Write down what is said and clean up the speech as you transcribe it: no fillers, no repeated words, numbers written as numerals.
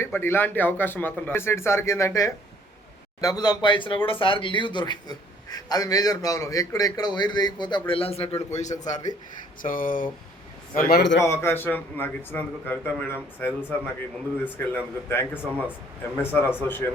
But ఇలాంటి అవకాశం మాత్రం రాదు. రెడ్డి సార్కి ఏంటంటే డబ్బు సంపాదించినా కూడా సార్కి లీవ్ దొరకదు. అది మేజర్ ప్రాబ్లం. ఎక్కడెక్కడ వైర్ తెగిపోతే అప్పుడు వెళ్ళాల్సినటువంటి పొజిషన్ సార్ది. సో సో ఈ గొప్ప అవకాశం నాకు ఇచ్చినందుకు కవిత మేడం, సైదుల్ సార్ నాకు ఈ ముందుకు తీసుకెళ్ళినందుకు thank you so much MSR association.